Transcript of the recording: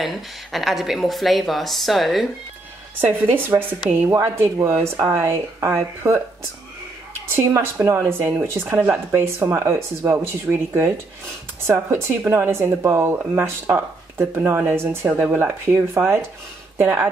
And add a bit more flavor. So for this recipe, what I did was I put 2 mashed bananas in, which is kind of like the base for my oats as well, which is really good. So I put 2 bananas in the bowl, mashed up the bananas until they were like purified. Then I